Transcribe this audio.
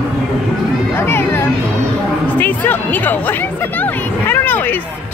Okay, Stay still, Nico. Where is he going? I don't know. He's